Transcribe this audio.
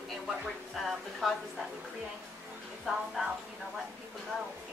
And what we're, the causes that we create, it's all about, you know, letting people know.